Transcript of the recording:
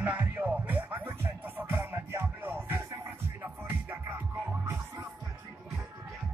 A 200 sopra una Diablo, sempre cena fuori da Cracco, sulla spiaggia in completo bianco.